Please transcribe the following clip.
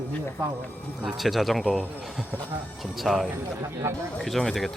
이제 제 자전거 검차입니다. 규정이 되게.